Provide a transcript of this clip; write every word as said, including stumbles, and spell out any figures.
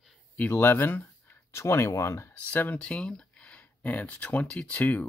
eleven, twenty-one, seventeen, and twenty-two.